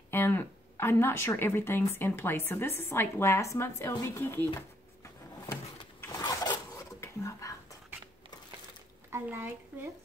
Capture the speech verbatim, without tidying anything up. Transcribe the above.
And I'm not sure everything's in place. So this is like last month's L V Kiki. Can you help out? I like this.